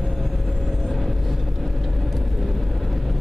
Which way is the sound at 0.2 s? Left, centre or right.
Centre.